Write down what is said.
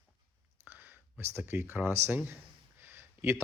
Ось такий красень. І